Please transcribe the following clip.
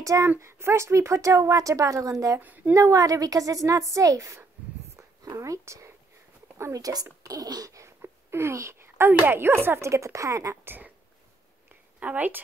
First we put our water bottle in there. No water because it's not safe. All right. Let me just... Oh yeah, you also have to get the pan out. All right.